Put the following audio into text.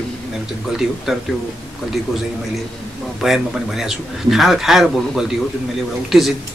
मेरो चाहिँ गल्ती हो, तर त्यो गल्तीको चाहिँ मैले बयानमा पनि भनेको छु। खाएर बोल्नु गल्ती हो, जुन मैले एउटा उत्तेजित।